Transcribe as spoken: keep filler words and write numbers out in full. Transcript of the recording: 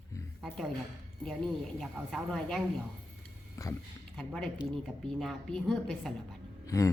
เขาเจ้าอยากเดี๋ยวนี้อยากเอาสาวน้อยอย่างเดียว ครับ คันบ่ได้ปีนี้กับปีหน้าปีเฮือไปสลับบัด อืม